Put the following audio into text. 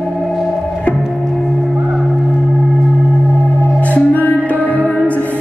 For my bones.